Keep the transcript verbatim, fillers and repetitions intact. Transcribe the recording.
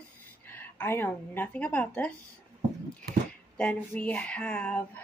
I know nothing about this. Then we have